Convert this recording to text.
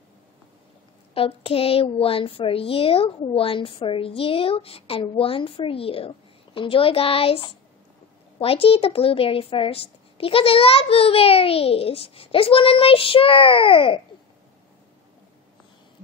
Okay, one for you, one for you, and one for you. Enjoy, guys. Why'd you eat the blueberry first? Because I love blueberries. There's one on my shirt.